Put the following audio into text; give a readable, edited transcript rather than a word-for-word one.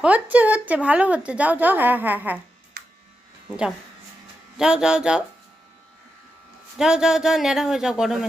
হচ্ছে হচ্ছে, ভালো হচ্ছে, যাও যাও, হ্যাঁ হ্যাঁ হ্যাঁ, যাও যাও যাও যাও যাও যাও যাও, ন্যাড়া হয়ে যাও গরমে।